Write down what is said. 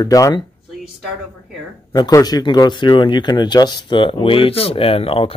You're done. So you start over here. And of course, you can go through and you can adjust the weights and all kinds.